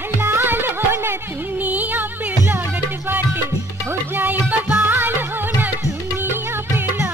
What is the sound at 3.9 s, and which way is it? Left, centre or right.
Music, right.